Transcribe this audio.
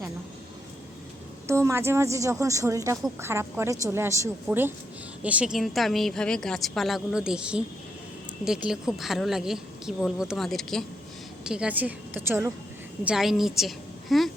কেন? তো মাঝে মাঝে যখন শরীরটা খুব খারাপ করে চলে আসি উপরে, এসে কিন্তু আমি এইভাবে গাছপালাগুলো দেখি, দেখলে খুব ভালো লাগে, কি বলবো তোমাদেরকে। ঠিক আছে, তো চলো যাই নিচে। হ্যাঁ।